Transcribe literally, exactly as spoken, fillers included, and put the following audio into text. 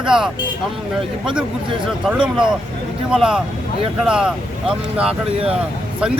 ఇబ్బందులు గురి చేసిన తరుణంలో ఇటీవల ఇక్కడ అక్కడ సంధి.